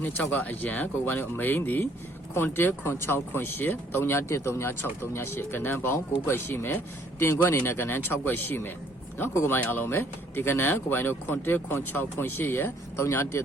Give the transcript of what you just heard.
26ကအရန်ကိုပိုင်တို့အမိန်ဒီခွန်1ခွန်6ခွန်8 3 1 3 6 3 8ကနန်းပေါင်း9ကွက်ရှိမယ်တင်ကွက်အနေနဲ့ကနန်း6ကွက်ရှိမယ်နော်ကိုကိုပိုင်အားလုံးပဲဒီကနန်းကိုပိုင်တို့ခွန်1ခွန်6ခွန်8ရဲ့3 1။